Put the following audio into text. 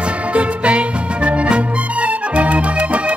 Doet pijn.